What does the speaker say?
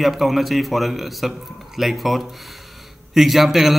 आपका होना चाहिए फॉर सब like for example.